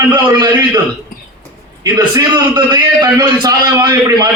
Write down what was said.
என்று அவர்கள் அறிவித்தது. இந்த சீர்திருத்தத்தையே தங்களுக்கு சாதகமாக எப்படி